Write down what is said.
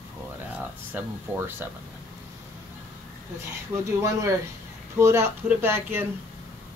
Pull it out. 747. Okay, we'll do one word. Pull it out, put it back in.